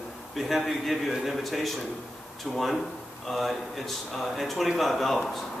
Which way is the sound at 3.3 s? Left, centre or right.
Centre.